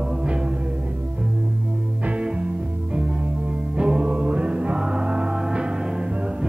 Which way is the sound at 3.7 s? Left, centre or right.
Centre.